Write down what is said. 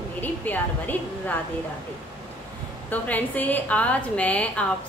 मेरी प्यार भरी राधे राधे। तो फ्रेंड्स, आज मैं आप